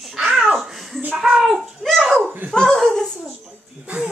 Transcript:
Ow! Ow! No! Follow this one.